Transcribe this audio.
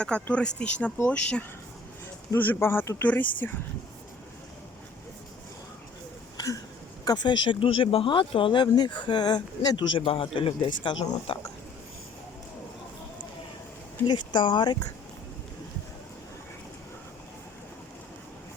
Така туристична площа, дуже багато туристів. Кафешек дуже багато, але в них не дуже багато людей, скажімо так. Ліхтарик.